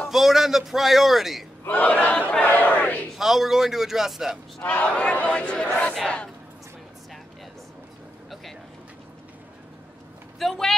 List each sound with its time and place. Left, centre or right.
0.1 s a man's voice: centre
1.7 s battle cry: left
3.2 s a man's voice: centre
4.6 s speech: left
10.4 s a man's voice: centre